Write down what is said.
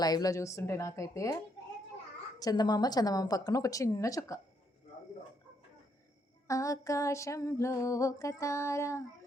లైవ్లో చూస్తుంటే నాకైతే చందమామ, చందమామ పక్కన ఒక చిన్న చుక్క. ఆకాశంలో ఒక తార.